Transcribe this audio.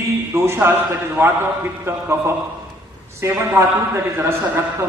Doshas, that is Vata, Pitta, Kapha, 7 dhatus, that is Rasa, Rakta,